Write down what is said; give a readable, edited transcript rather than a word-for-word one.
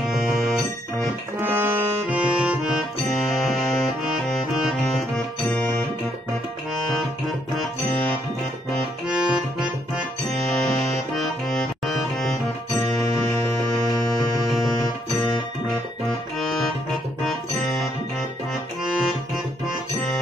(no speech)